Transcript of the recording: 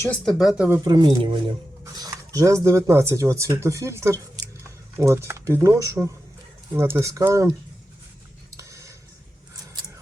Чисте бета-випромінювання. ЖС-19, от світофільтр. От, підношу, натискаю.